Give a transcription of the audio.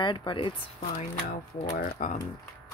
But it's fine now for